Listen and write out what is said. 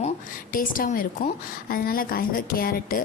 டேஸ்ட்டாகவும் இருக்கும். அதனால் காய்கறி கேரட்டு.